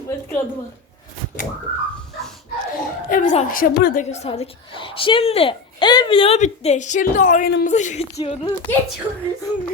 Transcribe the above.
Evet, kanadı var. Evet arkadaşlar, burada gösterdik. Şimdi ev video bitti. Şimdi oyunumuza geçiyoruz. Geçiyoruz.